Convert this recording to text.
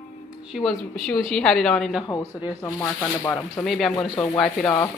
She had it on in the house, so there's some mark on the bottom. So maybe I'm going to sort of wipe it off.